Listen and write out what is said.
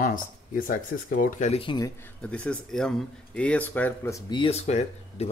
मास इस एक्सिस के अबाउट क्या लिखेंगे, this is m a square plus b square।